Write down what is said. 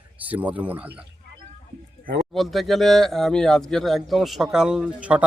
শ্রী মদনমোহন হালদার। বলতে গেলে আমি আজকের একদম সকাল 6টা।